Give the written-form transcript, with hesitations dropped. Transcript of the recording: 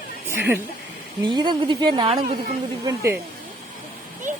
நீ தான் குதிப்பியா, நானும் குதிப்பேன் குதிப்பேன்ட்டு.